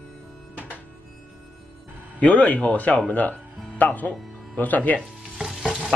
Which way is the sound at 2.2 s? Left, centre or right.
Left.